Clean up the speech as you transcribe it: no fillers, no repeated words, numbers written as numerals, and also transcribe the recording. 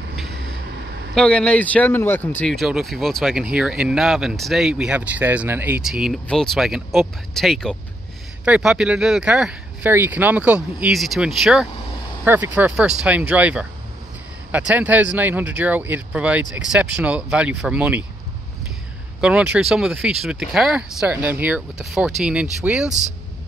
Hello again, ladies and gentlemen, welcome to Joe Duffy Volkswagen here in Navan. Today we have a 2018 Volkswagen Up Take Up. Very popular little car, very economical, easy to insure, perfect for a first time driver. At €10,900 it provides exceptional value for money. Going to run through some of the features with the car, starting down here with the 14-inch wheels.